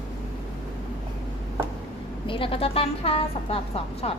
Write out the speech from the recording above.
นี้เราก็จะตั้งค่าสำหรับ2ช็อต